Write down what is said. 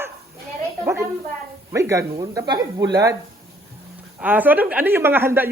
Piniritong Bakit? tamban. May ganun. Bakit bulad? Ah, so ano yung mga handa?